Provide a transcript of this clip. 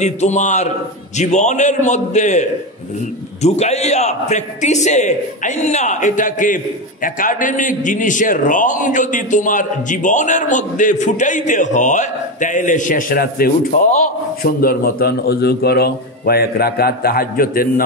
তোমার জীবনের মধ্যে ঢুকাইয়া প্র্যাকটিসে আইনা এটাকে একাডেমিক জিনিসের রং যদি তোমার জীবনের মধ্যে ফুটাইতে হয়, তাইলে শেষ রাত্রে উঠো, সুন্দর মতন অজু করো, কয়েক রাকাত তাহাজ্জুদের।